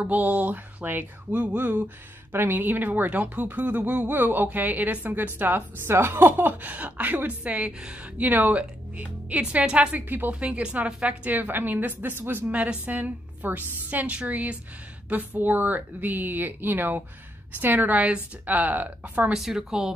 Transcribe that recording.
Herbal, like woo-woo. But I mean, even if it were, don't poo-poo the woo-woo, okay? It is some good stuff. So I would say, you know, it's fantastic. People think it's not effective. I mean, this was medicine for centuries before the, you know, standardized pharmaceutical.